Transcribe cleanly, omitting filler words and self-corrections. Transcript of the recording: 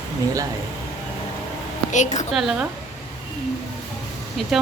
मेला आहे. एक झालं का याच्या?